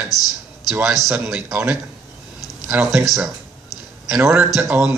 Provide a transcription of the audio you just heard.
Do I suddenly own it? I don't think so. In order to own